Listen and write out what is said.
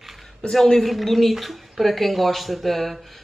Mas é um livro bonito para quem gosta da,